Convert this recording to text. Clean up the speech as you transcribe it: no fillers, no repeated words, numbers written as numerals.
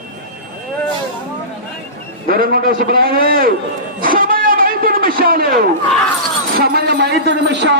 దూరంగా సుబ్బరావు. సమయం 5 నిమిషాలు. సమయం 5 నిమిషాలు.